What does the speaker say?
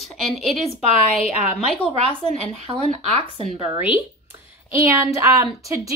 And it is by Michael Rawson and Helen Oxenbury. And to do